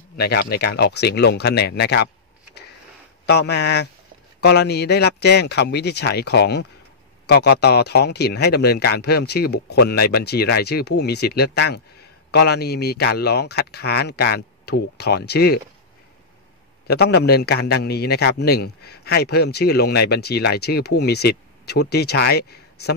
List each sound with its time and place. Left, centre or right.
0.2 s a man's voice: left
3.3 s a man's voice: left
16.8 s a man's voice: left